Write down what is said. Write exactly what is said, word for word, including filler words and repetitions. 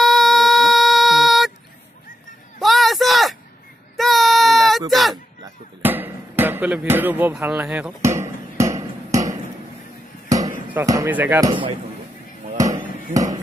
লাভ কৰিলে ভিডিঅ'টো বৰ ভাল নাহে আকৌ। চাওক, আমি জেগাত আছো।